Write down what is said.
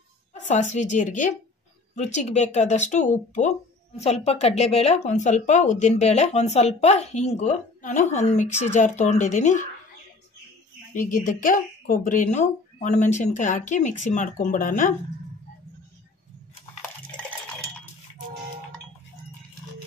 ಸಾಸಿವೆ ಜೀರಿಗೆ, ರುಚಿಗೆ ಬೇಕಾದಷ್ಟು ಉಪ್ಪು, ಒಂದು ಸ್ವಲ್ಪ ಕಡಲೆಬೇಳೆ, ಒಂದು ಸ್ವಲ್ಪ ಉದ್ದಿನಬೇಳೆ, ಒಂದು ಸ್ವಲ್ಪ ಹಿಂಗು. ನಾನು ಒಂದು ಮಿಕ್ಸಿ ಜಾರ್ ತೊಗೊಂಡಿದ್ದೀನಿ. ಈಗ ಇದಕ್ಕೆ ಕೊಬ್ಬರಿನೂ ಒಣಮೆಣ್ಸಿನ್ಕಾಯಿ ಹಾಕಿ ಮಿಕ್ಸಿ ಮಾಡ್ಕೊಂಬಿಡೋಣ.